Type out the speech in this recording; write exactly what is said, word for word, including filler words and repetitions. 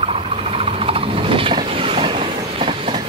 (no speech)